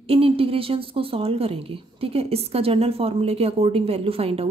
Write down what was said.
इन integrations को solve करेंगे, ठीक है, इसका जनरल फॉर्मूले के according value find out.